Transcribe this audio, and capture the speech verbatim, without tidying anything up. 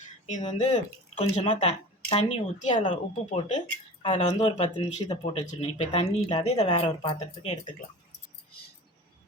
இது வந்து கொஞ்சமாக த தண்ணி ஊற்றி அதில் உப்பு போட்டு அதில் வந்து ஒரு பத்து நிமிஷம் இதை போட்டு வச்சுக்கணும். இப்போ தண்ணி இல்லாத இதை வேறு ஒரு பாத்திரத்துக்கு எடுத்துக்கலாம்.